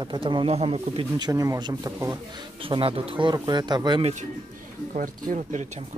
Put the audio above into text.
Поэтому много мы купить ничего не можем такого, что надо вот хлорку, это вымыть квартиру перед тем, как.